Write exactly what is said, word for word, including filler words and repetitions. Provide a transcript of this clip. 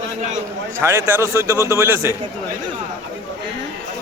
সাড়ে তেরো চোদ্দ পর্যন্ত বলেছে।